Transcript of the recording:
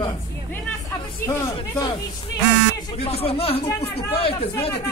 Ви нас, аби тільки щоб ми тут йшли, Ви тако нагло поступаєте, знаєте.